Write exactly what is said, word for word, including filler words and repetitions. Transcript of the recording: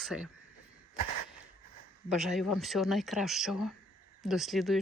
Все. Бажаю вам всього найкращого. До слідуючого.